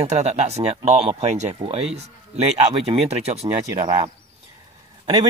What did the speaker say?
ត្រូវតែដាក់សញ្ញាដក20ចេះ ពួកអីលេខអវិជ្ជមានត្រូវជាប់សញ្ញាជាដរាបអានេះ។